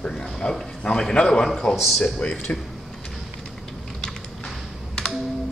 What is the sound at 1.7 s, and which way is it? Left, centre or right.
Speech, centre.